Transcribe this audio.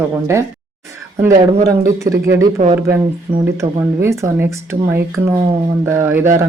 ತೊಗೊಂಡೆ. ಒಂದು ಎರಡು ಮೂರು ಅಂಗಡಿ ತಿರುಗಾಡಿ ಪವರ್ ಬ್ಯಾಂಕ್ ನೋಡಿ ತೊಗೊಂಡ್ವಿ. ಸೊ ನೆಕ್ಸ್ಟ್ ಮೈಕ್ನು ಒಂದು ಐದಾರು.